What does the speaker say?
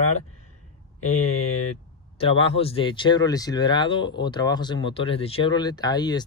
Trabajos de Chevrolet Silverado o trabajos en motores de Chevrolet. Ahí.